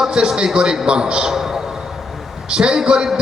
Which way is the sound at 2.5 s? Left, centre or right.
Centre.